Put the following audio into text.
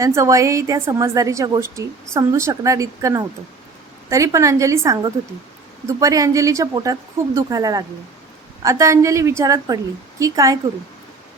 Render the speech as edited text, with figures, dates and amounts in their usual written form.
त्यांचं वयही त्या समजदारीच्या गोष्टी समजू शकणार इतकं नव्हतं. तरी पण अंजली सांगत होती. दुपारी अंजलीच्या पोटात खूप दुखायला लागले. आता अंजली विचारात पडली की काय करू?